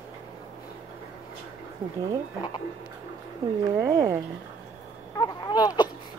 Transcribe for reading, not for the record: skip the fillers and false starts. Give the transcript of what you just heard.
Yeah. Yeah.